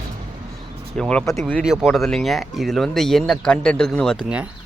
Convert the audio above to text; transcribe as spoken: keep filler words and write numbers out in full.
இவங்கள பற்றி வீடியோ போடுறது இல்லைங்க. இதில் வந்து என்ன கண்டென்ட் இருக்குன்னு பார்த்துங்க.